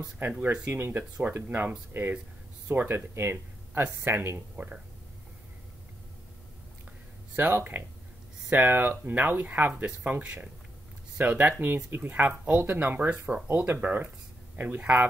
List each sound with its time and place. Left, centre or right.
0.3 s speech: centre; by 4.4 s right
4.6 s speech: right
7.3 s speech: right
13.7 s speech: right